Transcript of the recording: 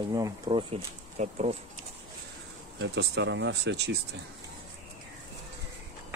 Возьмем профиль, Татпроф. Эта сторона вся чистая.